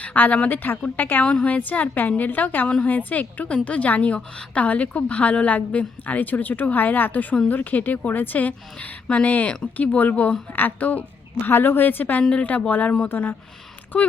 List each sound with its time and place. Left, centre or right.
0.0 s a woman's voice: left
1.2 s a woman's voice: left
11.4 s a woman's voice: left
13.1 s a woman's voice: left
13.9 s a woman's voice: left